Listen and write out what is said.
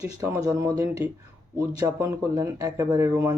৩২তম জন্মদিনটি উদযাপন করলেন একেবারে।